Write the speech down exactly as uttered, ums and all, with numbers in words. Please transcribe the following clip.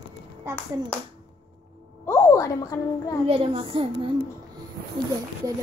Kita absen dulu. Oh, ada makanan gratis. Nggak ada makanan. Tiga, gak ada.